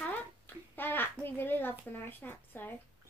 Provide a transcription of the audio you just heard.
Palette. And we really love the Nourishnet, so.